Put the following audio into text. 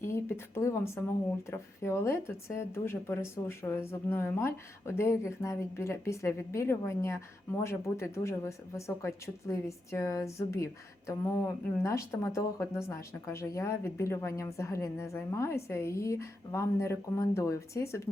І під впливом самого ультрафіолету це дуже пересушує зубну емаль. У деяких навіть після відбілювання може бути дуже висока чутливість зубів. Тому наш стоматолог однозначно каже: я відбілюванням взагалі не займаюся і вам не рекомендую. В цій зубній